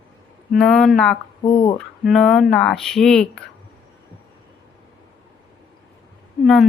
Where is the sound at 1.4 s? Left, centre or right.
Left.